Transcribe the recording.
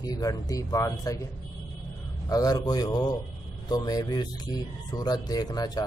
की घंटी बांध सके? अगर कोई हो तो मैं भी उसकी सूरत देखना चाहता।